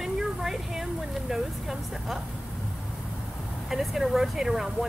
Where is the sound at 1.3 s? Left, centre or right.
Centre.